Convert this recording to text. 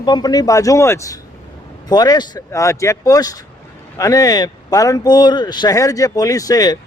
પંપની બાજુમાં જ ફોરેસ્ટ ચેકપોસ્ટ અને પાલનપુર શહેર જે પોલીસ છે.